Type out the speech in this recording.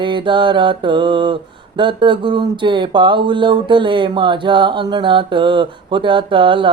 दारात. दत्तगुरूंचे पाऊल उठले माझ्या अंगणात, होत्या.